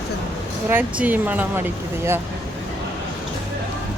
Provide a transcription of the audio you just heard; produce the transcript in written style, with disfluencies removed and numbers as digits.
இறைச்சி மணம் அடிக்குதுயா.